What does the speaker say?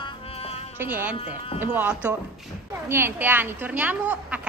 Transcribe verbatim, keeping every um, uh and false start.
C'è niente, è vuoto. Niente, Ani, torniamo a casa.